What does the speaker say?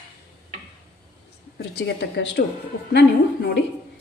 ರುಚಿಗೆ ತಕ್ಕಷ್ಟು ಉಪ್ಪನ್ನ ನೀವು ನೋಡಿ.